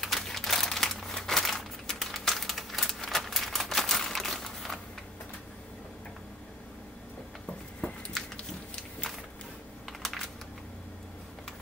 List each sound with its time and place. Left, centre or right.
0.0 s crumpling: centre
7.8 s biting: centre
10.0 s a sound: centre